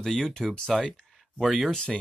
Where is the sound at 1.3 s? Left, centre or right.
Centre.